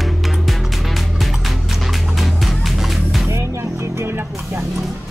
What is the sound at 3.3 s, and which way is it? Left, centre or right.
Music, right.